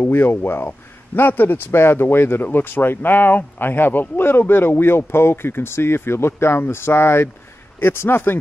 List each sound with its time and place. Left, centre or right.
0.0 s a man's voice: left